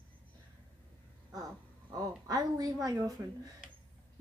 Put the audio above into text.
Oh, I will leave my girlfriend.